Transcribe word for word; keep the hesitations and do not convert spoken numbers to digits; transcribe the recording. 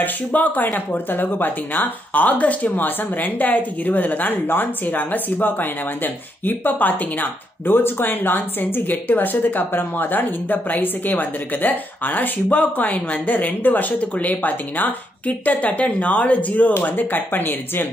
ஷிபா காயினை பொறுத்த அளவுக்கு பாத்தீங்கன்னா ஆகஸ்ட் மாசம் ரெண்டாயிரத்தி இருபதுல தான் லான்ச் செய்யறாங்க ஷிபா காயினை வந்து. இப்ப பாத்தீங்கன்னா Doge coin launch செஞ்சு எட்டு வருஷத்துக்கு அப்புறமா தான் இந்த பிரைஸுக்கே வந்திருக்குது. ஆனா ஷிபா காயின் வந்து ரெண்டு வருஷத்துக்குள்ளேயே பாத்தீங்கன்னா கிட்டத்தட்ட நாலு ஜீரோ வந்து கட் பண்ணிருச்சு.